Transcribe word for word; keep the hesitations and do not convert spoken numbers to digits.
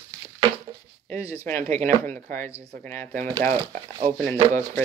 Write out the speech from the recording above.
This is just what I'm picking up from the cards, just looking at them without opening the book for